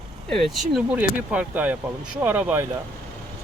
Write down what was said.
Evet, şimdi buraya bir park daha yapalım. Şu arabayla.